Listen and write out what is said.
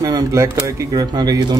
में black colour की grip में आ गई ये दोनों।